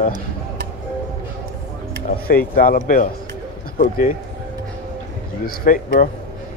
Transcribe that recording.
A fake dollar bill. Okay? You just fake, bro.